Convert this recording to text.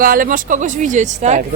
Ale masz kogoś widzieć, tak? Tak.